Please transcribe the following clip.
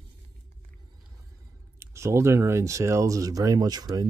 Soldering around cells is very much frowned